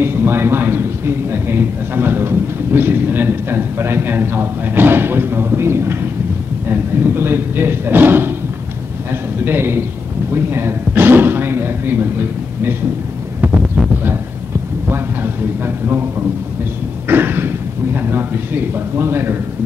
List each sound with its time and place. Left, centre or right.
0.0 s a man's voice: right
14.9 s a man's voice: right
17.1 s a man's voice: right